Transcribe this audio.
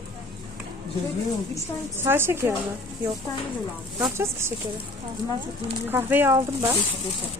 Çay şekeri mi? Yok. Ne yapacağız ki şekeri? Kahveyi aldım ben.